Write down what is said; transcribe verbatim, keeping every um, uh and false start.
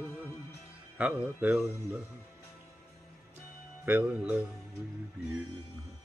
How I fell in love, fell in love with you.